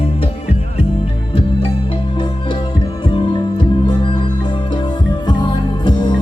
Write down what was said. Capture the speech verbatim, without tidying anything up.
(no speech)